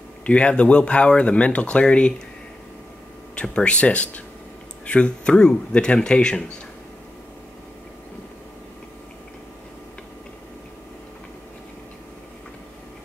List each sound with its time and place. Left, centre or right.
0.2 s speech: centre
3.3 s speech: centre